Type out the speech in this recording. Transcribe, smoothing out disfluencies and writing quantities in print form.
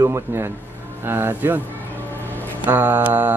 Lumot niyan. At yun.